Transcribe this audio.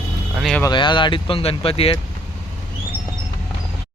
आणि हे बघा, या गाडीत पण गणपती आहेत.